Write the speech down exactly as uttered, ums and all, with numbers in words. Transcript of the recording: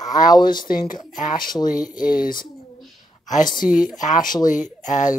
I always think Ashley is, I see Ashley as